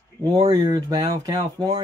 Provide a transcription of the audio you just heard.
Warriors, Battle of California.